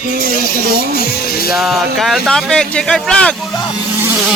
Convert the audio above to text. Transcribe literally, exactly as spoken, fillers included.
La Kyle Topic, checkered flag.